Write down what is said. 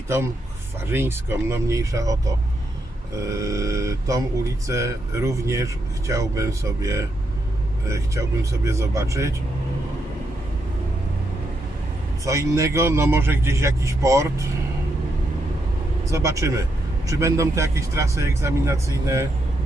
Tą Chwarzyńską, no mniejsza o to. Tą ulicę również chciałbym sobie zobaczyć. Co innego, no może gdzieś jakiś port. Zobaczymy, czy będą to jakieś trasy egzaminacyjne.